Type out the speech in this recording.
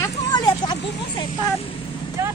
Aku mau lihat lagumu setan.